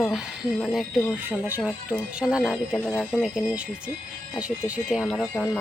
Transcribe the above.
মানে একটু সন্ধ্যার সময়, একটু সন্ধ্যা না, বিকেলবেলা একটু মেয়েকে নিয়ে শুয়েছি। আর শুতে শুতে আমারও কেমন।